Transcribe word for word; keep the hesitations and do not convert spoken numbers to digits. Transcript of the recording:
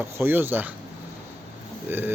Koyuyoruz da.